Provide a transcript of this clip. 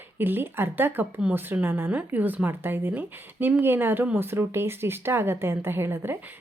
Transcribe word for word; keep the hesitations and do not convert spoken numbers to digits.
ಇಲ್ಲಿ ಅರ್ಧ ಕಪ್ ಮೊಸರನ್ನ ನಾನು ಯೂಸ್ ಮಾಡ್ತಾಯಿದ್ದೀನಿ. ನಿಮಗೇನಾದರೂ ಮೊಸರು ಟೇಸ್ಟ್ ಇಷ್ಟ ಆಗುತ್ತೆ ಅಂತ ಹೇಳಿದ್ರೆ.